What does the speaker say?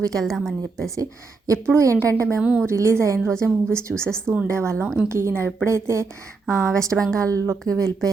మూవీకి వెళ్దామని చెప్పేసి. ఎప్పుడు ఏంటంటే మేము రిలీజ్ అయిన రోజే మూవీస్ చూసేస్తూ ఉండేవాళ్ళం. ఇంక ఈయన ఎప్పుడైతే వెస్ట్ బెంగాల్లోకి వెళ్ళిపోయారో.